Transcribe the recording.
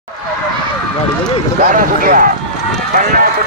गाडी गाड्या सुटल्या. 50.